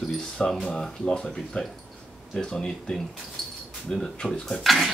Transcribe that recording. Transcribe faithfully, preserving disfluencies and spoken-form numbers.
To be some uh, loss of appetite. That's the only thing. Then the throat is quite.